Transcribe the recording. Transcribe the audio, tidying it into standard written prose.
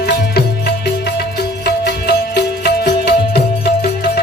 (no speech)